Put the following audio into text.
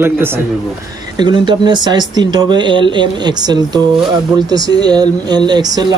লাগতেছে। এগুলো কিন্তু আপনার সাইজ তিনটা হবে, L M XL. তো বলতেছি L L XL.